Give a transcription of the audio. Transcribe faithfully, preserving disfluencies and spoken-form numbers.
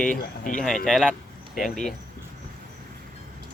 ตีให้ใจรักเสียงดี